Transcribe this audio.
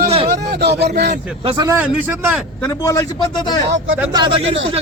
तसं नाही, निषेध नाही, त्याने बोलायची पद्धत आहे. त्या दादागिरी तुझ्या.